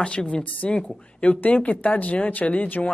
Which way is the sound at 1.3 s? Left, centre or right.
Left.